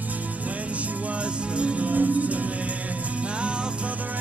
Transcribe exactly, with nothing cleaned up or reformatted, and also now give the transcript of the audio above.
When she was so close to me, I felt the